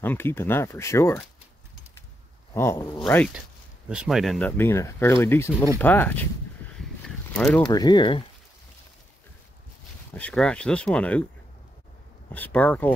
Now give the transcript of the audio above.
I'm keeping that for sure. All right. This might end up being a fairly decent little patch. Right over here, I scratched this one out. A Sparkle.